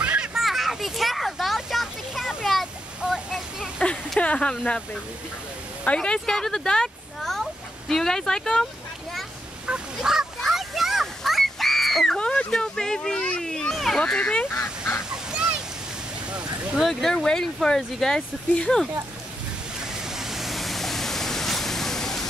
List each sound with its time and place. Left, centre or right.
0.0 s a sound: centre
0.3 s a sound: centre
3.0 s waterfall: centre
4.2 s speech: centre
5.9 s speech: centre
9.7 s fowl: centre
16.3 s a sound: centre
16.8 s speech: centre
19.8 s waterfall: centre